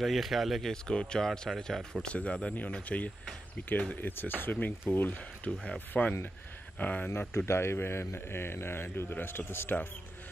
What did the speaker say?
मेरा ये ख्याल है कि इसको 4-4.5 फुट से ज़्यादा नहीं होना चाहिए, because it's a swimming pool to have fun, not to dive in and do the rest of the stuff.